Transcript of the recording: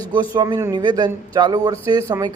ગોસ્વામીનું નિવેદન. ચાલુ વર્ષે સમય.